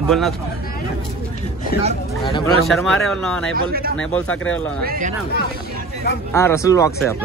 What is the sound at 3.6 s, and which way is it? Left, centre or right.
Speech, right.